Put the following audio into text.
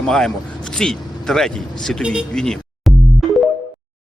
Перемагаємо в цій третій світовій війні.